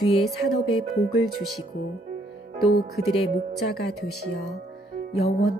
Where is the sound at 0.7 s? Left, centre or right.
Left.